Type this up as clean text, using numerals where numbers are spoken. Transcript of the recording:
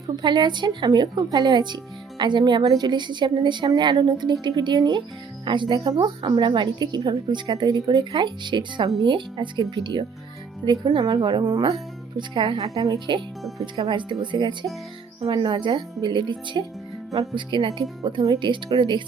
খুব ভালো আছেন, আমিও খুব ভালো আছি। আজ আমি আবারও চলে এসেছি আপনাদের সামনে আরও নতুন একটি ভিডিও নিয়ে। আজ দেখাবো আমরা বাড়িতে কিভাবে ফুচকা তৈরি করে খাই, সেই সব নিয়ে আজকের ভিডিও। দেখুন, আমার বড় মামা ফুচকা আটা মেখে ফুচকা ভাজতে বসে গেছে। আমার নজা বেলে দিচ্ছে। আমার পুচকে নাতি প্রথমে টেস্ট করে দেখছে।